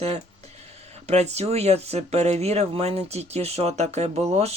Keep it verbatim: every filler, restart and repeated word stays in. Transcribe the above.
Працює, я це перевірив, в мене тільки що таке було.